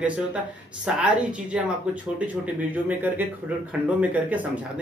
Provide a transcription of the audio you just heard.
कैसे होता है, सारी चीजें हम आपको छोटे छोटे वीडियो में करके, खंडों में करके समझा देंगे।